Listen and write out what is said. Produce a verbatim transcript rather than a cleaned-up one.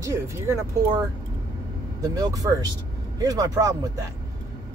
Do. If you're gonna pour the milk first, here's my problem with that.